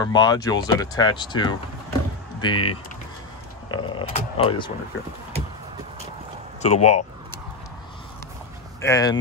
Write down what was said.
Modules that attach to the, oh, this one right here, to the wall. And